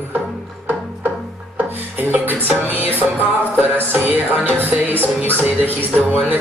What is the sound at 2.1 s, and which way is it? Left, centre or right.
Music, right.